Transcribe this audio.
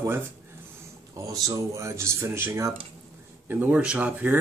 With. Also, just finishing up in the workshop here.